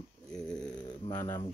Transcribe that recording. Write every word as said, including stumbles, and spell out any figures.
Maanaam.